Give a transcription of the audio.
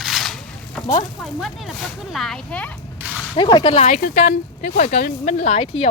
บ่ ข่อยหมดนี่แหละก็ขึ้นหลายแท้ ไทข่อยก็หลายคือกัน ไทข่อยก็มันหลายเที่ยว